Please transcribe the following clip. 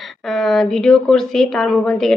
Video করছি, তার mobile থেকে।